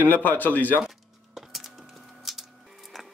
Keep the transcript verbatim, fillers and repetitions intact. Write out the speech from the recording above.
Elimle parçalayacağım.